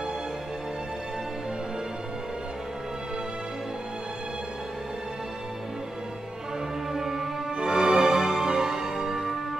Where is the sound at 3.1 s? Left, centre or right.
Right.